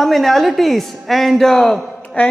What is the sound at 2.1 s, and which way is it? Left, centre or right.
Speech, left.